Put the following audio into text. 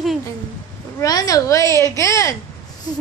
And run away again.